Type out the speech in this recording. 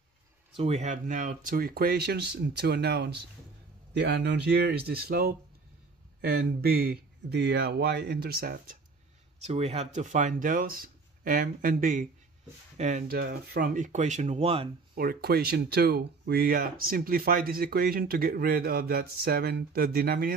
So we have now two equations and two unknowns. The unknown here is the slope and B, the y-intercept. So we have to find those, M and B. And from equation 1 or equation 2, we simplify this equation to get rid of that 7, the denominator.